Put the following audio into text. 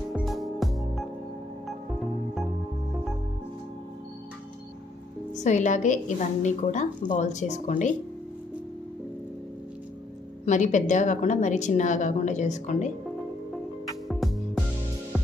So ఇలాగే ఇవన్నీ కూడా బౌల్ చేసుకోండి. మరీ పెద్దగా కాకుండా మరీ చిన్నగా కాకుండా చేసుకోండి.